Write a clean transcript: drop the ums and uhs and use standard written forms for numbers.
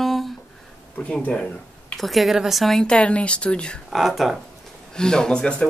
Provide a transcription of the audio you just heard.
Por que interno? Porque a gravação é interna em estúdio. Ah, tá. Então, nós gastamos.